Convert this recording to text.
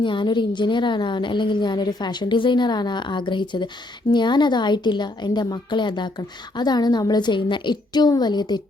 ഞാനൊരു എഞ്ചിനീയറാണ് അല്ലെങ്കിൽ ഞാനൊരു ഫാഷൻ ഡിസൈനറാണ് ആഗ്രഹിച്ചത്, ഞാനതായിട്ടില്ല, എന്റെ മക്കളെ അതാക്കണം. അതാണ് നമ്മൾ ചെയ്യുന്ന ഏറ്റവും വലിയ തെറ്റ്.